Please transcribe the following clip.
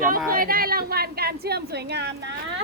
เราเคยได้รางวัลการเชื่อมสวยงามนะ